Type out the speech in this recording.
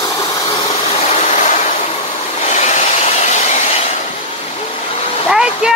Thank you.